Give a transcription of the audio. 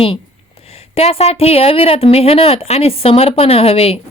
त्यासाठी अविरत मेहनत आणि समर्पण हवे.